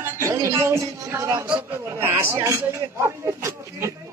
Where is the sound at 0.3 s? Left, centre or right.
Right.